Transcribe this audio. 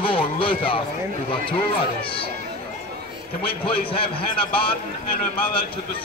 Vaughan Luther. Good luck to all riders. Can we please have Hannah Barton and her mother to the